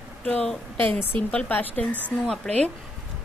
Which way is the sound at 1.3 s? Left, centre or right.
Centre.